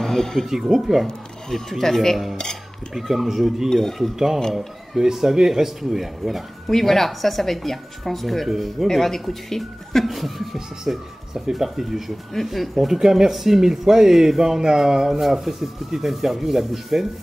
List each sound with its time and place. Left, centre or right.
0.0 s speech: centre
0.5 s speech: centre
1.5 s speech: centre
2.9 s speech: centre
5.0 s speech: centre
6.7 s speech: centre
8.8 s speech: centre
10.9 s speech: right
11.5 s speech: centre